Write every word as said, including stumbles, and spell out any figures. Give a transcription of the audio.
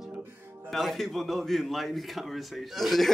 Now people know the enlightened conversation.